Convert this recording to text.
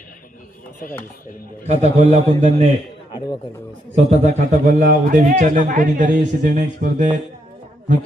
असं का दिसतं तुमच्या? खाता खोलला कुंदनने. आडवा कर. स्वतःचा खाता खोलला. उद्या विचारले कोणीतरी सिद्धिविनायक स्पर्धेत.